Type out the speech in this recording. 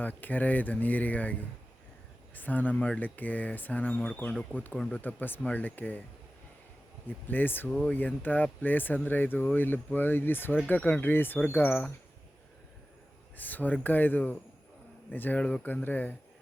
ಕೆರೆ ಇದು. ನೀರಿಗಾಗಿ ಸ್ನಾನ ಮಾಡಲಿಕ್ಕೆ, ಸ್ನಾನ ಮಾಡಿಕೊಂಡು ಕೂತ್ಕೊಂಡು ತಪಸ್ಸು ಮಾಡಲಿಕ್ಕೆ. ಈ ಪ್ಲೇಸು ಎಂಥ ಪ್ಲೇಸ್ ಅಂದರೆ ಇದು ಇಲ್ಲಿ ಸ್ವರ್ಗ ಕಣ್ರಿ, ಸ್ವರ್ಗ, ಸ್ವರ್ಗ ಇದು ನಿಜ ಹೇಳ್ಬೇಕಂದ್ರೆ.